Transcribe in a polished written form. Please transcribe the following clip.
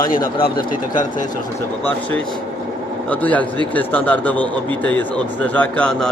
Naprawdę w tej tokarce, proszę sobie popatrzeć. No tu jak zwykle standardowo obite jest od zderzaka, no.